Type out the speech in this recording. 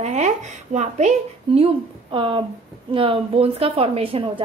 है वहां पे न्यू बोन्स का फॉर्मेशन हो जाता।